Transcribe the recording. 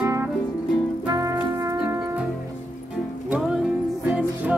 Runs and